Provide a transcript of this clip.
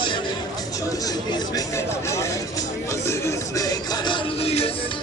Çalışıp hizmet etmeye hazırız ve kararlıyız.